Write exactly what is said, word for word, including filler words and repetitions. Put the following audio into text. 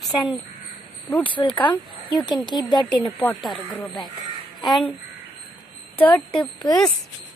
And roots will come. You can keep that in a pot or grow bag. And third tip is,